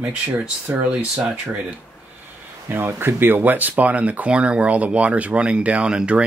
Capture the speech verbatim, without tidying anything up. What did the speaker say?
Make sure it's thoroughly saturated. You know, it could be a wet spot in the corner where all the water's running down and draining.